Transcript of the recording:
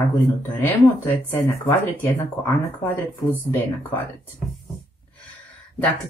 Pitagorinu teoremu, to je c na kvadrat jednako a na kvadrat plus b na kvadrat. Dakle,